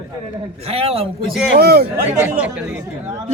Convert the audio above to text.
খায়ালাম কইছি।